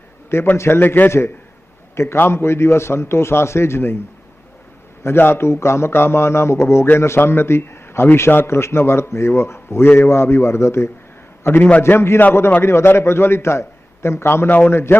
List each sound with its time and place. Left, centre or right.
0.5 s a man's voice: left
0.8 s a man's voice: left
5.0 s a man's voice: left
11.4 s a man's voice: left
11.8 s a man's voice: left
14.4 s a man's voice: left